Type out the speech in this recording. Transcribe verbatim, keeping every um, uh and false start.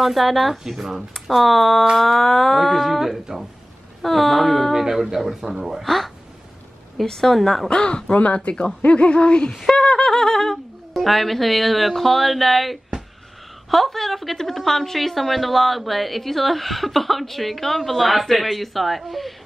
On, Dada? I'll keep it on. Aww. Only because you did it though. If mommy would have made it, I would, I would have thrown her away. You're so not romantical. You okay, mommy? Alright, mis amigos, we're gonna call it a night. Hopefully I don't forget to put the palm tree somewhere in the vlog, but if you saw the palm tree, comment below as to where you saw it.